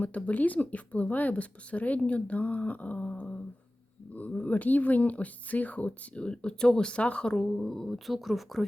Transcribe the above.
Метаболізм і впливає безпосередньо на рівень ось цього сахару, цукру в крові.